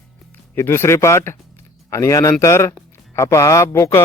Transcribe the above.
ही दुसरी पाट आणि यानंतर हा पहा बोकड.